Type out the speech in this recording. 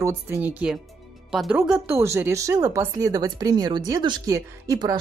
Родственники. Подруга тоже решила последовать примеру дедушки и прошла.